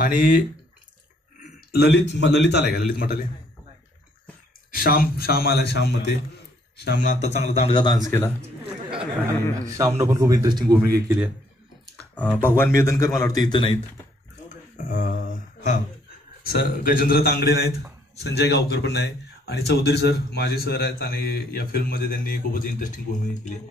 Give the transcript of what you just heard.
आणि ललित ललित आलाय का? ललित मटाले. श्याम आलाय. श्याममध्ये श्यामनं आता चांगला दांडगा डान्स केला आणि श्यामनं पण खूप इंटरेस्टिंग भूमिका केली आहे. भगवान मेदनकर मला वाटतं इथं नाहीत. हां सर, गजेंद्र तांगडे नाहीत, संजय गावकर पण नाही आणि चौधरी सर माझे सर आहेत आणि या फिल्ममध्ये त्यांनी खूपच इंटरेस्टिंग भूमिका केली आहे.